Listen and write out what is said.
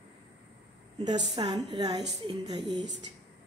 The sun rise in the east.